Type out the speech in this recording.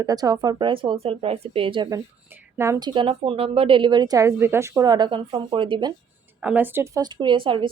কাছে offer price, wholesale প্রাইসে পেয়ে যাবেন। নাম, ঠিকানা, phone number, delivery charge বিকাশ করে অর্ডার কনফার্ম করে দিবেন। আমরা stayed fast courier service.